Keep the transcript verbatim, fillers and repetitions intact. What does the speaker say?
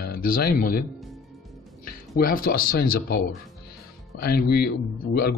Design model, we have to assign the power, and we, we are.